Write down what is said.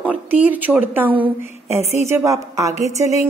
और तीर छोड़ता हूँ। ऐसे ही जब आप आगे चलेंगे।